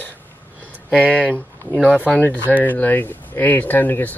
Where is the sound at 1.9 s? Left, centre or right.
Centre.